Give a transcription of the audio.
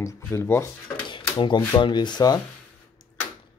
Vous pouvez le voir. Donc on peut enlever ça.